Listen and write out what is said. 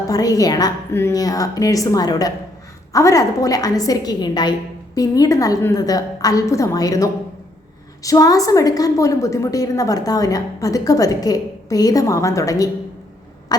പറയുകയാണ് നേഴ്സുമാരോട്. അവരതുപോലെ അനുസരിക്കുകയുണ്ടായി. പിന്നീട് നൽകുന്നത് അത്ഭുതമായിരുന്നു. ശ്വാസമെടുക്കാൻ പോലും ബുദ്ധിമുട്ടിയിരുന്ന ഭർത്താവിന് പതുക്കെ പതുക്കെ ഭേദമാവാൻ തുടങ്ങി.